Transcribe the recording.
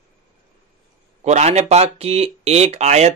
कुरान पाक की एक आयत।